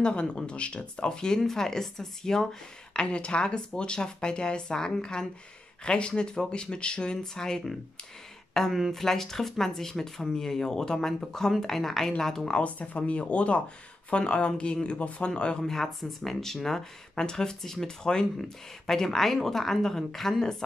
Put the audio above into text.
Anderen unterstützt. Auf jeden Fall ist das hier eine Tagesbotschaft, bei der ich sagen kann, rechnet wirklich mit schönen Zeiten. Vielleicht trifft man sich mit Familie oder man bekommt eine Einladung aus der Familie oder von eurem Gegenüber, von eurem Herzensmenschen. Ne? Man trifft sich mit Freunden. Bei dem einen oder anderen kann es